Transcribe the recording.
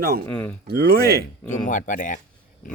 น้อง ลุย จุ่มฮอดปลาแดก